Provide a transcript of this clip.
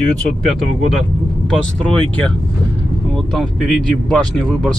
905 года постройки. Вот там впереди башня Выборгского.